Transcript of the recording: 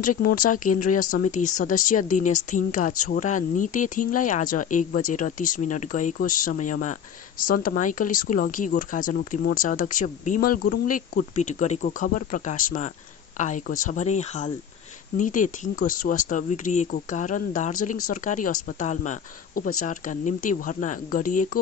तान्त्रिक मोर्चा केन्द्रीय समिति सदस्य दिनेश थिङका छोरा निते थिङलाई आज 1:30 गएको समयमा सन्त माइकल स्कुल अघि गोर्खा जनमुक्ति मोर्चा अध्यक्ष विमल गुरुङले कुटपिट गरेको खबर प्रकाशमा आएको छ भने हाल निते थिङको स्वास्थ्य बिग्रिएको कारण दार्जिलिङ सरकारी अस्पतालमा उपचारका निम्ति भर्ना गरिएको।